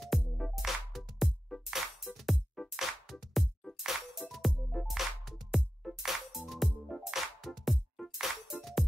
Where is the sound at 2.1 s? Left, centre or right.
Right.